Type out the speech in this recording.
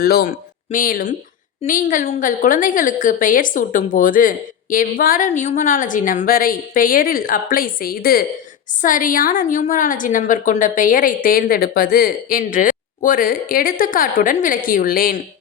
மேலும் நீங்கள் உங்கள் குழந்தைகளுக்கு பெயர் சூட்டும் போது எவ்வாறு நியூமராலஜி நம்பரை பெயரில் அப்ளை செய்து சரியான நியூமராலஜி நம்பர் கொண்ட பெயரை தேர்ந்தெடுப்பது என்று ஒரு எடுத்துக்காட்டுடன் விளக்கியுள்ளேன்.